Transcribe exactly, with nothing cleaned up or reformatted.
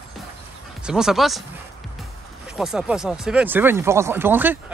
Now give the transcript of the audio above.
C'est bon, ça passe? Je crois que ça passe, hein. Seven. Seven, il peut rentrer, il peut rentrer?